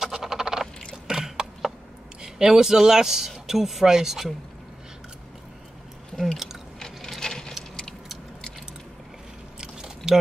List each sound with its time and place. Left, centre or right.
0.0 s frog: centre
1.0 s a sound: centre
2.2 s speech: centre
6.3 s chewing: centre
6.8 s a sound: centre
9.6 s biting: centre